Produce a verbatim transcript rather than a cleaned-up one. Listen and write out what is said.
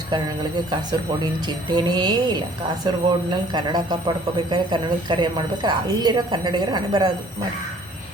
ರಾಜಕಾರಣಿಗಳಿಗೆ ಕಾಸರಗೋಡಿನ ಚಿಂತೆಯೇ ಇಲ್ಲ. ಕಾಸರಗೋಡಿನಲ್ಲಿ ಕನ್ನಡ ಕಾಪಾಡ್ಕೋಬೇಕಾದ್ರೆ, ಕನ್ನಡದ ಕಾರ್ಯ ಮಾಡ್ಬೇಕಾದ್ರೆ ಅಲ್ಲಿರೋ ಕನ್ನಡಿಗರ ಹಣೆಬರಹ ಅದು ಮಾಡಿ.